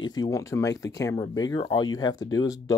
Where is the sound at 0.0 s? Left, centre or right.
Centre.